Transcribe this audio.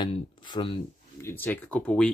And from it'd take a couple of weeks.